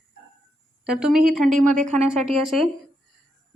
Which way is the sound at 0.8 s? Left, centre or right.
Centre.